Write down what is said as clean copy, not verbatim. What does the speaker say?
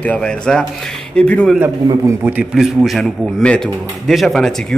Travay sa. Epi nou menm n ap goumen pou nou pote plis pou ou jan nou pwomèt ou. Deja fanatik yo.